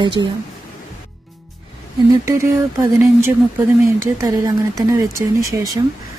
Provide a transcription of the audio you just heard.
ചെയ്യാം. എന്നിട്ടൊരു 15-30 മിനിറ്റ് തലയിൽ അങ്ങനെ തന്നെ വെച്ചതിന് ശേഷം.